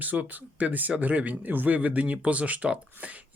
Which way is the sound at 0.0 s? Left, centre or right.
Right.